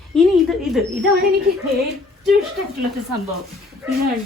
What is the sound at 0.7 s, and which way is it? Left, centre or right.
Speech, centre.